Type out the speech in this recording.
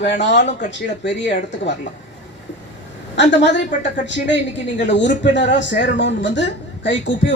வேணாலும் கட்சியில பெரிய இடத்துக்கு வரலாம். அந்த மாதிரிப்பட்ட கட்சியில இன்னைக்கு நீங்கள் உறுப்பினரா சேரணும்னு வந்து கை கூப்பி.